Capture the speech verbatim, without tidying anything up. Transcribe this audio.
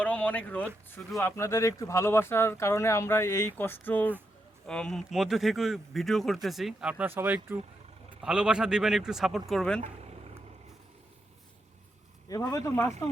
গরম, অনেক রোদ, শুধু আপনাদের একটু ভালোবাসার কারণে আমরা এই কষ্টর উম, মধ্যে থেকে ভিডিও করতেছি। আপনারা সবাই একটু ভালোবাসা দিবেন, একটু সাপোর্ট করবেন। এভাবে তো মাছ তো।